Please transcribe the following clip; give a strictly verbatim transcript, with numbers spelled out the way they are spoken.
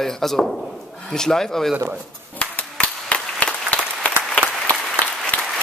Also nicht live, aber ihr seid dabei.